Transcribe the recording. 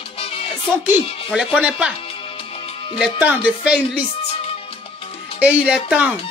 Elles sont qui? On ne les connaît pas. Il est temps de faire une liste. Et il est temps.